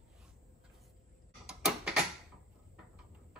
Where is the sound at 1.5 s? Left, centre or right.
Centre.